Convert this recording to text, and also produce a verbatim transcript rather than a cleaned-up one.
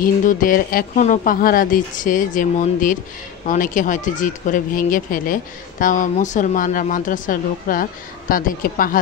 হিন্দুদের এখনও পাহারা দিচ্ছে যে মন্দির, অনেকে হয়তো জিদ করে ভেঙে ফেলে, তাও মুসলমানরা মাদ্রাসার লোকরা তাদেরকে পাহারা।